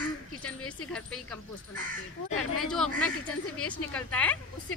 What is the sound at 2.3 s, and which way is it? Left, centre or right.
Speech, left.